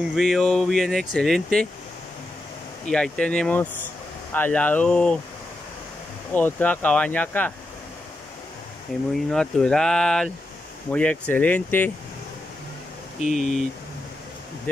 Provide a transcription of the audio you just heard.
Un río bien excelente. Y ahí tenemos al lado otra cabaña acá. Es muy natural, muy excelente. Y